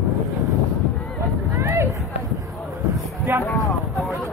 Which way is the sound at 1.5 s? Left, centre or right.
Right.